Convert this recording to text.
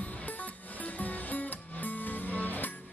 (no speech)